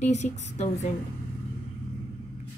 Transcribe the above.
56,000.